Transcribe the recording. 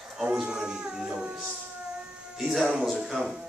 Always want to be noticed. These animals are coming.